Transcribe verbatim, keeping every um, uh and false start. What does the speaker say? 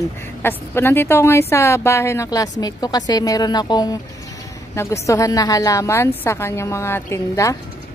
Tapos, nandito ako ngayon sa bahay ng classmate ko kasi meron akong nagustuhan na halaman sa kanyang mga tinda.